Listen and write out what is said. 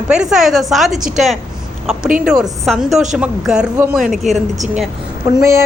பெருசாக ஏதோ சாதிச்சிட்டேன் அப்படின்ற ஒரு சந்தோஷமாக கர்வமும் எனக்கு இருந்துச்சுங்க. உண்மையாக.